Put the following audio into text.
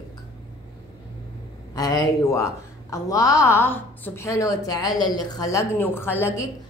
أيوة، الله سبحانه وتعالى اللي خلقني وخلقك.